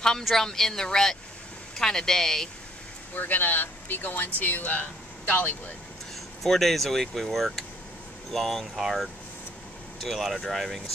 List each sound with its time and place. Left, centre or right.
0.2 s speech: centre
3.2 s speech: left
6.4 s speech: centre